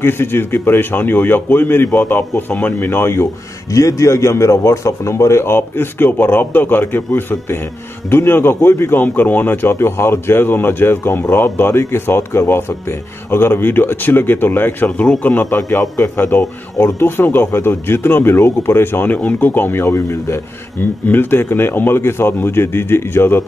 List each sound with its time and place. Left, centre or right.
0.0 s speech: left
3.7 s speech: left
9.0 s speech: left